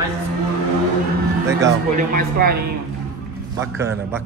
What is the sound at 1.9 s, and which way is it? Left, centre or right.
Speech, right.